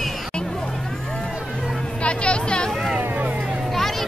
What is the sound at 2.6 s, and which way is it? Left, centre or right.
Vehicle, centre.